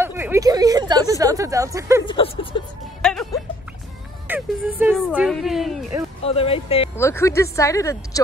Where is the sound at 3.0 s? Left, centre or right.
Centre.